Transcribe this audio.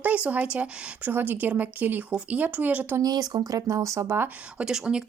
Tutaj, słuchajcie, przychodzi giermek kielichów i ja czuję, że to nie jest konkretna osoba, chociaż u niektórych